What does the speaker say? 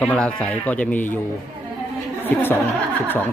กมลาไสยก็จะมีอยู่ 12 12